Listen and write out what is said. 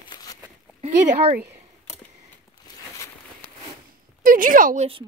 Get it, hurry. Dude, you gotta lift some.